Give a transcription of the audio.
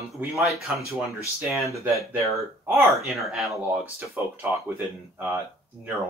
We might come to understand that there are inner analogs to Folktalk within neural